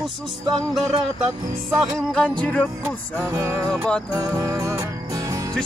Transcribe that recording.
Таңдар атат, сагынган жүрөк курсага батат.